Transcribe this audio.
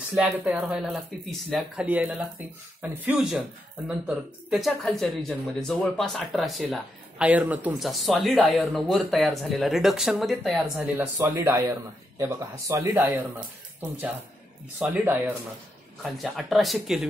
Slag तयार व्हायला लागते, ती स्लॅग खाली यायला लागते आणि फ्युजन नंतर त्याच्या खालच्या रिजनमध्ये जवळपास 1800ला आयर्न तुमचा सॉलिड आयर्न वर तयार झालेला, रिडक्शन मध्ये तयार झालेला सॉलिड आयर्न, हे बघा, हा सॉलिड आयर्न तुमच्या सॉलिड आयर्न खालच्या 1800 केल्विन.